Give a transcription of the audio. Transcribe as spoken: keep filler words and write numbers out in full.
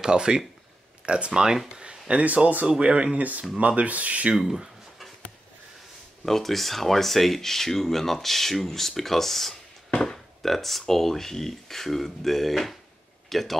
Coffee, that's mine. And he's also wearing his mother's shoe. Notice how I say shoe and not shoes, because that's all he could uh, get.